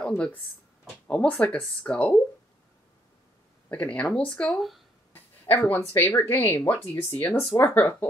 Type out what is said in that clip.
That one looks almost like a skull? Like an animal skull? Everyone's favorite game, what do you see in the swirl?